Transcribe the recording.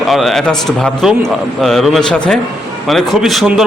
Attached bathroom রুমের সাথে, মানে খুবই সুন্দর।